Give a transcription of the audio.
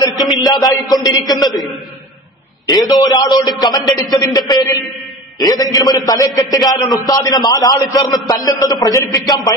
പലർക്കും ഇല്ലാതായിക്കൊണ്ടിരിക്കുന്നത്. ഏതോ ഒരാളോട് കമന്റ് അടിച്ചതിന്റെ പേരിൽ ഏതെങ്കിലും ഒരു തലക്കെട്ടുകാരൻ ഉസ്താദിനെ നാലാള് ചേർന്ന് തല്ലുന്നത് പ്രചരിപ്പിക്കാൻ.